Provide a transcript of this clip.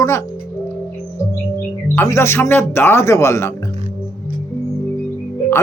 না, আমি তার সামনে আর দাঁড়াতে পারলাম না।